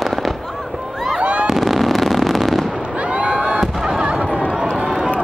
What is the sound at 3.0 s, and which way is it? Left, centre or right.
Fireworks, right.